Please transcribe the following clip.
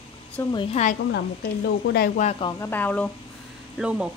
Số 12 cũng là một cây lưu của Daiwa còn cái bao luôn. Lưu 1.